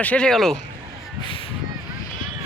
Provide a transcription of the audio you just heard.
শেষ হয়ে গেল।